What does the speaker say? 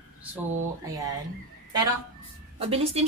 So, ayan. Pero, mabilis din.